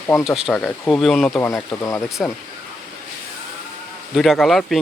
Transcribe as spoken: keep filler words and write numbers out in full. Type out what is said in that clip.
পঞ্চাশ টাকায়। খুবই উন্নত মানের একটা দোলনা, দেখছেন? দুইটা কালার, পিঙ্ক।